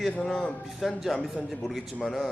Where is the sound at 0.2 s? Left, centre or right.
Centre.